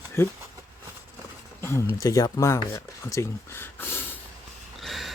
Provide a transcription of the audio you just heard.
ฮึบ มันจะยับมากเลยอะจริง